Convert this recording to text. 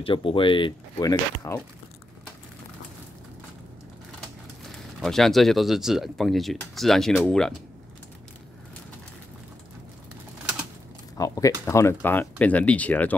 就不会那个。好，好像这些都是自然放进去，自然性的污染。好，OK，然后呢，把它变成立起来的状。